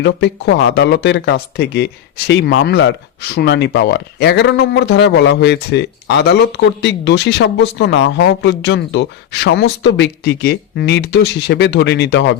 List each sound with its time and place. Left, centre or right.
0.0 s speech: left